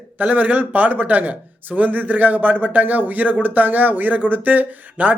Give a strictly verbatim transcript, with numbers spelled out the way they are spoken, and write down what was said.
தலைவர்கள் பாடுபட்டாங்க. சுதந்திரத்திற்காக பாடுபட்டாங்க, உயிரை கொடுத்தாங்க. உயிரை கொடுத்து நாட்டு.